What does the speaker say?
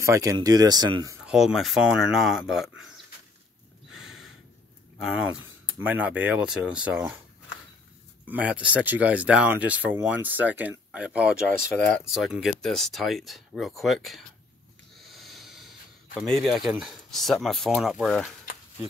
If I can do this and hold my phone or not, but I don't know, might not be able to, so might have to set you guys down just for 1 second. I apologize for that, so I can get this tight real quick. But maybe I can set my phone up where you